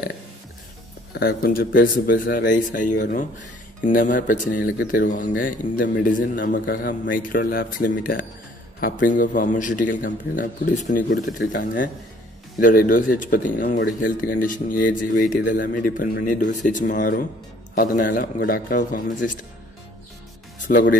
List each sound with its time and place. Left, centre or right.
1.1 s speech: left
16.9 s speech: left
20.5 s music: left